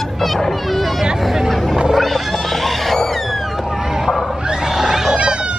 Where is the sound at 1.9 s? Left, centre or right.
Centre.